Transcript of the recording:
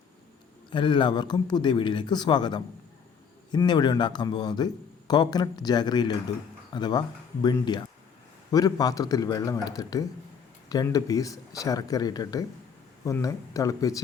എല്ലാവർക്കും പുതിയ വീഡിയോയിലേക്ക് സ്വാഗതം. ഇന്നിവിടെ ഉണ്ടാക്കാൻ പോകുന്നത് കോക്കനട്ട് ജാഗറി ലഡു അഥവാ ബിണ്ടിയ. ഒരു പാത്രത്തിൽ വെള്ളമെടുത്തിട്ട് 2 പീസ് ശർക്കര ഇട്ടിട്ട് ഒന്ന് തിളപ്പിച്ച്.